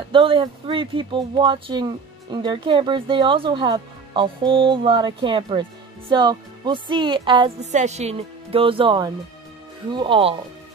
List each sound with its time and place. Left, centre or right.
0.1 s speech: centre